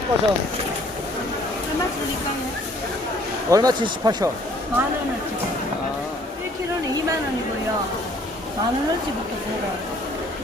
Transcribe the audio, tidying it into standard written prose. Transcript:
꺼서. 얼마 드릴까요? 얼마치 파셔? 10,000원어치. 1kg는 2만 원이고요. 10,000원어치부터 팔아요.